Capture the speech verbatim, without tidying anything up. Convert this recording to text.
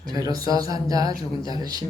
저희로서 산자 죽은 자를.